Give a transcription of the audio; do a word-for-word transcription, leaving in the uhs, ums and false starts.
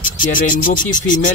ये रेनबो की फीमेल।